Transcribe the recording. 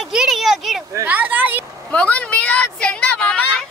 గీడు గీడు మొగులు మీద సెందా మామ.